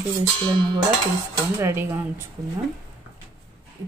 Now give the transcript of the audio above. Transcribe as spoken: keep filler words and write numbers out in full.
విజిల్ని కూడా తీసుకొని రెడీగా ఉంచుకుందాం.